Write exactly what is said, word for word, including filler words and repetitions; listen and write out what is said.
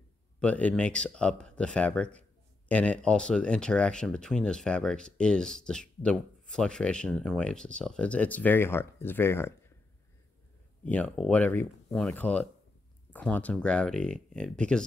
but it makes up the fabric. And it also, the interaction between those fabrics is the, the fluctuation in waves itself. It's, it's very hard. It's very hard. You know, whatever you want to call it, quantum gravity, because